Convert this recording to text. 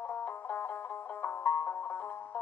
(no speech)